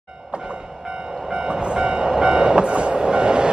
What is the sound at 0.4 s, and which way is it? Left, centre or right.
Vehicle, centre.